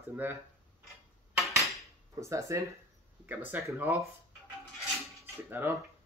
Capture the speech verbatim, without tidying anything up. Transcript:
In there. Once that's in, get my second half, stick that on.